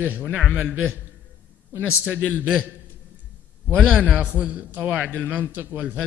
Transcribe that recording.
به ونعمل به ونستدل به، ولا نأخذ قواعد المنطق والفلسفة.